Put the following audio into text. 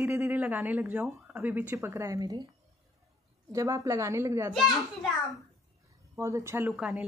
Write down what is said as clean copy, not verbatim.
धीरे धीरे लगाने लग जाओ, अभी भी चिपक रहा है मेरे। जब आप लगाने लग जाते हो ना, बहुत अच्छा लुक आने।